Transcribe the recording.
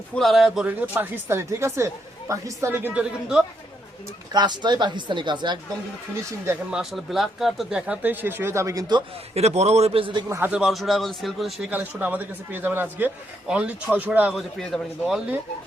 ফুল 2.5 হাত বড়, এটা কিন্তু পাকিস্তানি, ঠিক আছে? পাকিস্তানি কিন্তু, এটা কিন্তু কাজটাই পাকিস্তানি কাজ, একদম কিন্তু ফিনিশিং দেখেন মার্শাল। ব্ল্যাক কালার তো দেখাতেই শেষ হয়ে যাবে কিন্তু। এটা বড় বড় পেজে দেখবেন 1000-1200 টাকা করে সেল করে, সেই কালেকশন আমাদের কাছে পেয়ে যাবেন আজকে অনলি 600 টাকা করে পেয়ে যাবেন কিন্তু অনলি।